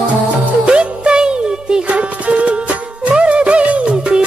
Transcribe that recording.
ಬಿತ್ತೈತಿ ಹಕ್ಕಿ ಮುರಿದೈತಿ.